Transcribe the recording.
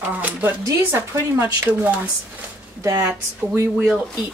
But these are pretty much the ones that we will eat.